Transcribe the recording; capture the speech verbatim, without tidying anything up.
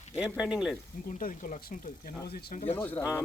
ఏం పెండింగ్ లేదు. ఇంకుంటుంది, ఇంకో లక్ష ఉంటుంది. ఎన్ఓసి ఇచ్చినాక. ఎన్ఓసి. ఆ.